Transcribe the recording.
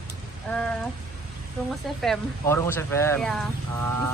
Rungus FM. Oh, Rungus FM. Ya.